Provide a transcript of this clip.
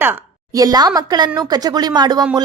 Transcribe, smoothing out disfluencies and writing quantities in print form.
ಎಲ್ಲಾ ಮಕ್ಕಳನ್ನು ಕಚಗುಳಿ ಮಾಡುವ ಮೂಲಕ.